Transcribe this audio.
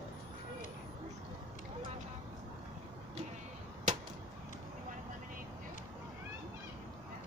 (no speech)